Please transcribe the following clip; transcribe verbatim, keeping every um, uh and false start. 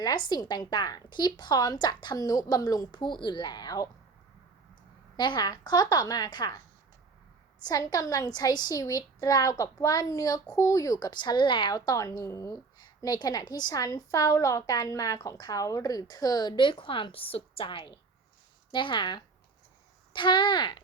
และสิ่งต่างๆ ที่พร้อมจะทำนุบำรุงผู้อื่นแล้วนะคะ ข้อต่อมาค่ะ ฉันกำลังใช้ชีวิตราวกับว่าเนื้อคู่อยู่กับฉันแล้วตอนนี้ ในขณะที่ฉันเฝ้ารอการมาของเขาหรือเธอด้วยความสุขใจนะคะ ถ้า